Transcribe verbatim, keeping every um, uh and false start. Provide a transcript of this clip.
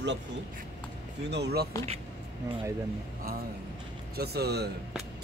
울라프. Do you know 울라프? No, I don't know. 아, just uh,